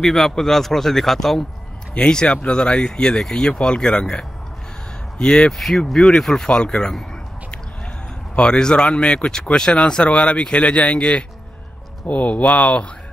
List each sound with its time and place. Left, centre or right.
0.0 s speech: centre
2.0 s speech: centre
5.6 s speech: centre
8.5 s speech: centre